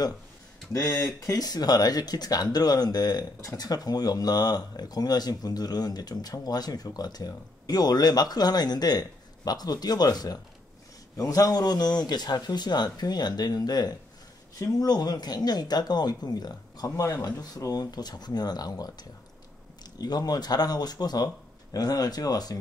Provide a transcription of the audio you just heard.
내 케이스가 riser kit가 안 들어가는데 장착할 방법이 없나 고민하시는 분들은 이제 좀 참고하시면 좋을 것 같아요. 이게 원래 마크가 하나 있는데 마크도 띄워버렸어요. 영상으로는 이렇게 잘 표현이 안 되는데 실물로 보면 굉장히 깔끔하고 이쁩니다. 간만에 만족스러운 또 작품이 하나 나온 것 같아요. 이거 한번 자랑하고 싶어서 영상을 찍어봤습니다.